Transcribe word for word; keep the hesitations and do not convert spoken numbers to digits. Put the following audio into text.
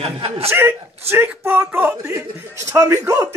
Čik, čik pogodi, šta mi godi.